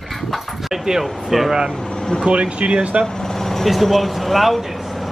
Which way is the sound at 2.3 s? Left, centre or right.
Right.